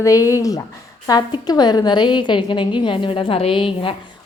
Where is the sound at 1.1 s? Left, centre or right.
Left.